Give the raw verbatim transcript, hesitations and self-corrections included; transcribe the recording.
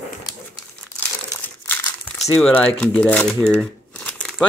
See what I can get out of here.